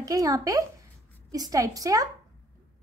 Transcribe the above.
के यहाँ पे इस टाइप से आप।